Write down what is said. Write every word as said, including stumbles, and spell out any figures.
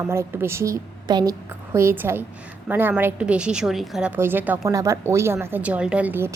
আমার একটু বেশি প্যানিক হয়ে যায়, মানে আমার একটু বেশি শরীর খারাপ হয়ে যায়, তখন আবার ওই আমাকে জল টল দিয়ে।